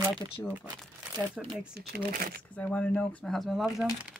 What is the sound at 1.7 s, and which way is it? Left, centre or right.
Speech, right.